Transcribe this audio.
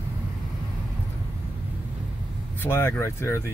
Flag right there, the